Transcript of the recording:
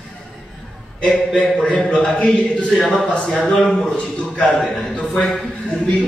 Por ejemplo, aquí esto se llama Paseando a los Morochitos Cárdenas. Esto fue un